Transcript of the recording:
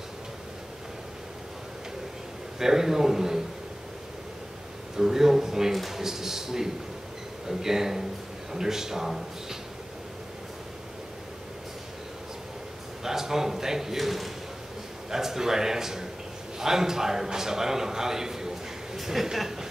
Very lonely. The real point is to sleep again under stars. Last poem, thank you. That's the right answer. I'm tired myself. I don't know how you feel.